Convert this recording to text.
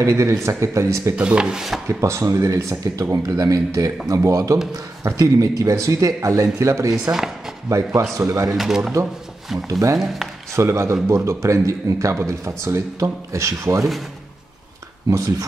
Vedere il sacchetto agli spettatori che possono vedere il sacchetto completamente vuoto. Ti rimetti verso di te, allenti la presa, vai qua a sollevare il bordo, molto bene, sollevato il bordo prendi un capo del fazzoletto, esci fuori, mostri il